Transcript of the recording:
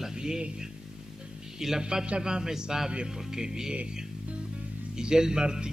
Las viejas. Y la Pachamama es sabia porque es vieja. Y ya el Martín.